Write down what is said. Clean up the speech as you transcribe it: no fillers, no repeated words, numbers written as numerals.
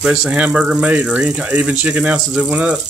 Especially hamburger meat or even chicken now since it went up.